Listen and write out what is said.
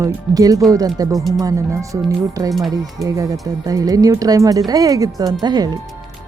ಗೆಲ್ಬಹುದಂತೆ ಬಹುಮಾನನ. So ನೀವು try ಮಾಡಿ ಹೇಗಾಗತ್ತೆ ಅಂತ ಹೇಳಿ. ನೀವು ಟ್ರೈ ಮಾಡಿದರೆ ಹೇಗಿತ್ತು ಅಂತ ಹೇಳಿ.